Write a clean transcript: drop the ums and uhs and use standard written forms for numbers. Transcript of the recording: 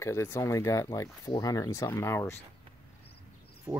Because it's only got like 400 and something hours.